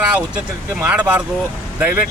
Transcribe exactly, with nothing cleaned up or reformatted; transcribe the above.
ಹುಚ್ಚ ಮಾಡಬಾರ್ದು, ದಯವಿಟ್ಟು.